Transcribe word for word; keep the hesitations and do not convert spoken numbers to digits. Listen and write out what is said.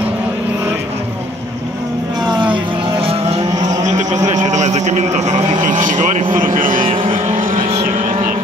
Ну ты позряче, давай за комментатора, никто ничего не говорит, кто там первый едет.